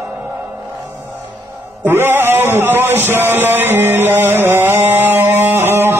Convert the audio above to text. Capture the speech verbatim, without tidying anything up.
وأغطش ليلها.